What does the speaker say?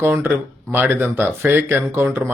ಮಾಡಿದಂತ fake encounter.